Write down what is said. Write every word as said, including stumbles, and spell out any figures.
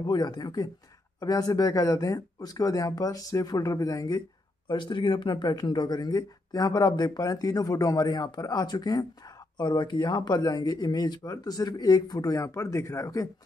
हो जाते हैं। ओके, अब यहाँ से बैक आ जाते हैं। उसके बाद यहाँ पर सेव फोल्डर पे जाएंगे और इस तरीके से अपना पैटर्न ड्रॉ करेंगे। तो यहाँ पर आप देख पा रहे हैं तीनों फोटो हमारे यहाँ पर आ चुके हैं। और बाकी यहाँ पर जाएंगे इमेज पर तो सिर्फ एक फ़ोटो यहाँ पर दिख रहा है। ओके।